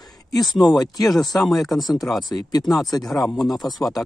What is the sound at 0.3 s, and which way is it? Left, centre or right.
Speech, left.